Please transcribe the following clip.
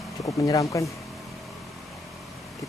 Cukup menyeramkan.